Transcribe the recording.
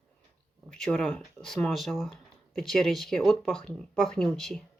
Вчора смажила печерички, от пахнючі.